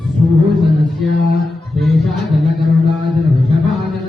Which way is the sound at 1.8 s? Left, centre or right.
Centre.